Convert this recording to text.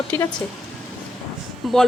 ঠিক আছে? বল।